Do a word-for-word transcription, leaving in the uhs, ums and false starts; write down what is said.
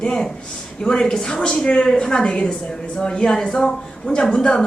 이번에 이렇게 사무실을 하나 내게 됐어요. 그래서 이 안에서 혼자 문 닫아.